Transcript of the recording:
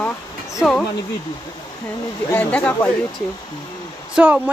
So Ni video. Endeka kwa YouTube. So.